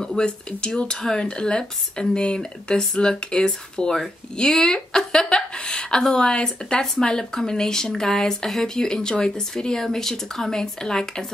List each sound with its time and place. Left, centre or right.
0.0 s a woman's voice: centre